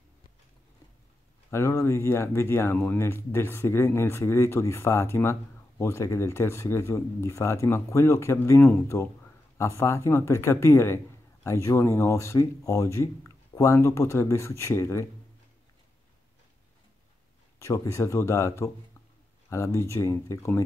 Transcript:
Allora vediamo nel segreto di Fatima, oltre che del terzo segreto di Fatima, quello che è avvenuto a Fatima per capire ai giorni nostri, oggi, quando potrebbe succedere ciò che è stato dato alla veggente come